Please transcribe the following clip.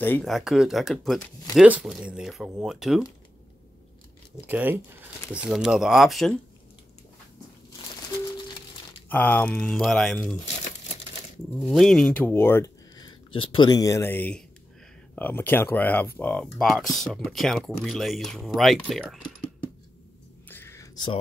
I could put this one in there if I want to. Okay, this is another option. But I'm leaning toward just putting in a mechanical. I have a box of mechanical relays right there. So